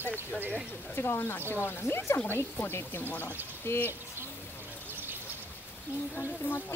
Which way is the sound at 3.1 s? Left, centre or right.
Left.